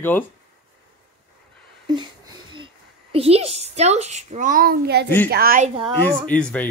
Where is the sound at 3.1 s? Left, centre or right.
Right.